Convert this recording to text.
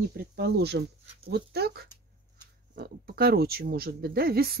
Предположим, вот так, покороче, может быть, да, весной.